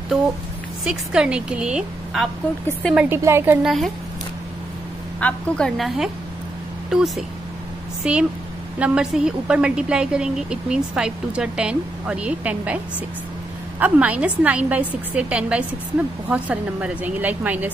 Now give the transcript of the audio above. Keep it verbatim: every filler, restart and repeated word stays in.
तो सिक्स करने के लिए आपको किससे मल्टीप्लाई करना है? आपको करना है टू से। सेम नंबर से ही ऊपर मल्टीप्लाई करेंगे, it means five to जा टेन और ये ten by six. अब minus nine by six से ten by six में बहुत सारे नंबर आ जाएंगे, लाइक माइनस।